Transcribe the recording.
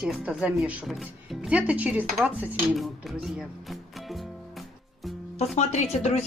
Тесто замешивать где-то через 20 минут, друзья. Посмотрите, друзья.